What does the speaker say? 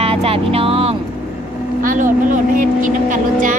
จ้าพี่น้อง มาโลด มาโลด มาเฮ็ดกินนำกันโลดจ้